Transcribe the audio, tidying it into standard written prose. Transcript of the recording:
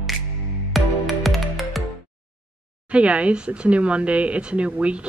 Hey guys, it's a new Monday, it's a new week.